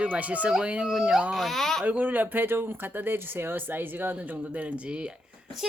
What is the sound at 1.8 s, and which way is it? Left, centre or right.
Speech, right.